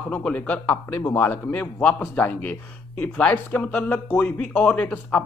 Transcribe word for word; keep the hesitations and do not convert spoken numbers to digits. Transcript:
को लेकर अपने ममालिक में वापस जाएंगे। फ्लाइट्स के मुतल्लिक कोई भी और लेटेस्ट।